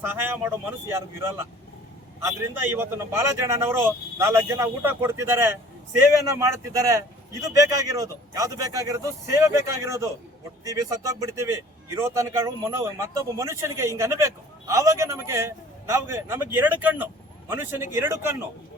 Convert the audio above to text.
ಸಹಾಯ ಮಾಡೋ ಮನಸ್ಸು ಯಾರಿಗೂ ಇರಲ್ಲ. ಆದ್ರಿಂದ ಇವತ್ತು ನಮ್ಮ ಬಾಲಾಜಣ್ಣನವರು ನಾಲ್ಕು ಜನ ಊಟ ಕೊಡ್ತಿದ್ದಾರೆ, ಸೇವೆಯನ್ನ ಮಾಡ್ತಿದ್ದಾರೆ. ಇದು ಬೇಕಾಗಿರೋದು. ಯಾವ್ದು ಬೇಕಾಗಿರೋದು? ಸೇವೆ ಬೇಕಾಗಿರೋದು. ಹುಟ್ತೀವಿ, ಸತ್ತೋಗ್ಬಿಡ್ತೀವಿ. ಇರೋ ತನಕ ಮತ್ತೊಬ್ಬ ಮನುಷ್ಯನಿಗೆ ಹಿಂಗ ಅನ್ಬೇಕು. ಆವಾಗ ನಮಗೆ ಎರಡು ಕಣ್ಣು, ಮನುಷ್ಯನಿಗೆ ಎರಡು ಕಣ್ಣು.